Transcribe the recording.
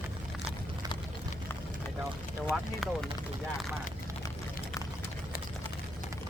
แต่จะวัดให้โดนมันคือยากมาก